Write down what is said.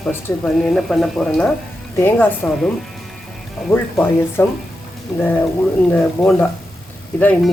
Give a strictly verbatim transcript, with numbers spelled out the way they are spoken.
First பண்ணி என்ன பண்ண போகிறேன்னா, தேங்காய் சாதம், அவல் பாயசம், இந்த இந்த போண்டா, இதான்.